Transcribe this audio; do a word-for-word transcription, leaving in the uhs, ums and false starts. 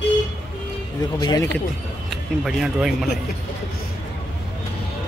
देखो भैया ने कितनी कितनी बढ़िया ड्राइंग बनाई है।